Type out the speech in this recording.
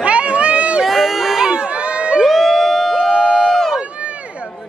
Haley!